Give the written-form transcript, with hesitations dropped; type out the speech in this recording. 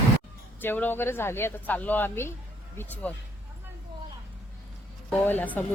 जेवण वगैरे झाले, आता चाललो आम्ही बीचवर. बोला.